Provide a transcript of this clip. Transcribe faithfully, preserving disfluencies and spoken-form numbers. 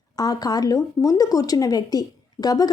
ఆ కారులో ముందు కూర్చున్న వ్యక్తి గబగ.